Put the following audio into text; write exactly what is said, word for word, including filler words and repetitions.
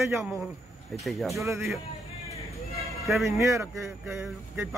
Me llamó. Él te llama. Yo le dije que viniera, que, que, que